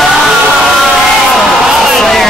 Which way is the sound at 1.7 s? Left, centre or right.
Centre.